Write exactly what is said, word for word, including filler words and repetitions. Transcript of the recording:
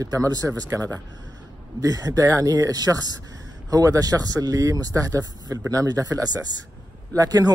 بتعمله Service Canada. دي ده يعني الشخص هو ده الشخص اللي مستهدف في البرنامج ده في الأساس، لكن هو.